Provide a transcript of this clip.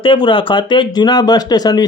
ફતેપુરા ખાતે જૂના bus station.